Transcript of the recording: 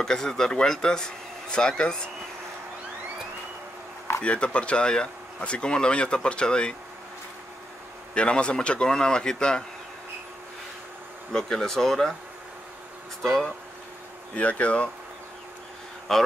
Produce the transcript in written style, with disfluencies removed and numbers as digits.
Lo que haces es dar vueltas, sacas y ahí está parchada ya. Así como la ven, ya está parchada ahí. Ya nada más se mocha con una navajita lo que le sobra, es todo, y ya quedó. Ahora.